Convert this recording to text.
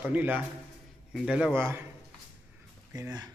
Nila, yung dalawa. Okay na.